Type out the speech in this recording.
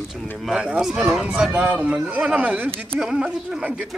Kuti mune mari. Musadaro manje. Ona manje zvichiitika mumaketire mageto.